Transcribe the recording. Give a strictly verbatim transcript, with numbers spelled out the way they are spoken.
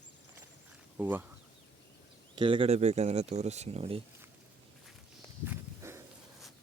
ಹೂವು. ಕೆಳಗಡೆ ಬೇಕಂದರೆ ತೋರಿಸ್ತೀನಿ ನೋಡಿ.